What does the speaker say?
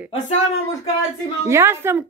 A samo muškarcima. Ja sam